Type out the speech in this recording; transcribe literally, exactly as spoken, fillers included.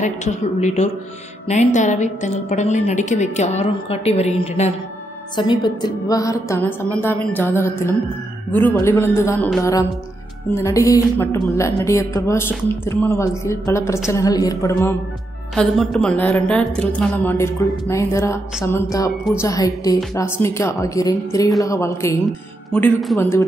டைரக்டர்கள் உள்ளிட்டோர் நயன்தாராவை தங்கள் படங்களில் நடிக்க வைக்க ஆர்வம் காட்டி வருகின்றனர். சமீபத்தில் விவாகரத்தான சமந்தாவின் ஜாதகத்திலும் குரு வலுவிழந்துதான் உள்ளாராம். இந்த நடிகைகள் மட்டுமல்ல, நடிகர் பிரபாஸுக்கும் திருமண வாழ்க்கையில் பல பிரச்சனைகள் ஏற்படுமாம். அது மட்டுமல்ல, ரெண்டாயிரத்தி இருபத்தி நாலாம் ஆண்டிற்குள் நயன்தாரா, சமந்தா, பூஜா ஹெக்டே, ராஷ்மிகா ஆகியோரின் திரையுலக வாழ்க்கையும் முடிவுக்கு வந்துவிடும்.